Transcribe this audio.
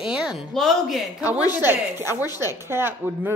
In. Logan, come look at this. I wish that cat would move.